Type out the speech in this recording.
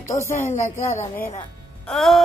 Tosas en la cara, nena.